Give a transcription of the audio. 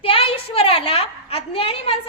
त्या ईश्वराला अज्ञानी माणसं.